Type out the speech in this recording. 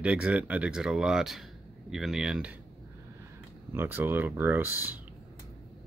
Digs it. I digs it a lot. Even the end looks a little gross.